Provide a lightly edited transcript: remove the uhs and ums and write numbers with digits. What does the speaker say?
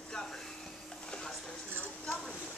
Govern, because there's no government.